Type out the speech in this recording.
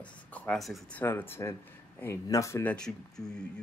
Classics, a 10 out of 10. Ain't nothing that you.